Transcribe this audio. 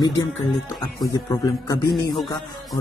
Medium कर ले तो आपको ये प्रॉब्लम कभी नहीं होगा। और।